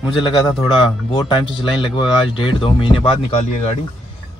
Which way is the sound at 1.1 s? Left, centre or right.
Centre.